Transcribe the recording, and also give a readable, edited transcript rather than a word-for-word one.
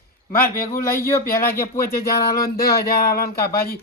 માર ભેગું લઈ ગયો પેલા કે 5,000 આલો ને 10,000 આલો ને કાપાજી.